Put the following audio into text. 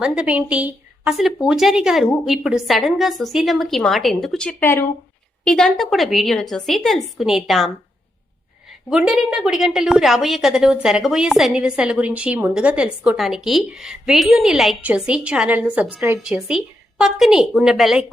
సంబంధం ఏంటి? అసలు పూజారి గారు ఇప్పుడు సడన్ గా సుశీలమ్మకి మాట ఎందుకు చెప్పారు? ఇదంతా కూడా వీడియోలో చూసి తెలుసుకునేద్దాం. గుండె నిండా గుడిగంటలు రాబోయే కథలో జరగబోయే సన్నివేశాల గురించి ముందుగా తెలుసుకోవటానికి వీడియోని లైక్ చేసి ఛానల్ను సబ్స్క్రైబ్ చేసి పక్కనే ఉన్న బెల్.